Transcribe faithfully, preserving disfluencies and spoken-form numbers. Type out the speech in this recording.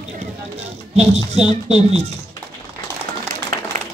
Վարչության կողմից։